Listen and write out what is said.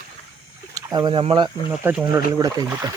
അപ്പോൾ നമ്മളെ ഇന്നത്തെ ചൂണ്ടയിടൽ ഇവിടെ കഴിഞ്ഞിട്ടോ.